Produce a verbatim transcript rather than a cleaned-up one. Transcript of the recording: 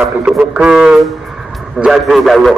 Pelitup muka, jaga jarak.